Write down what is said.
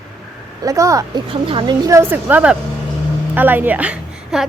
แล้วก็อีกคำถามหนึ่งที่เรารู้สึกว่าแบบ อะไรเนี่ย ฮะ